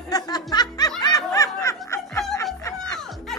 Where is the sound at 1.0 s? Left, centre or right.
Centre.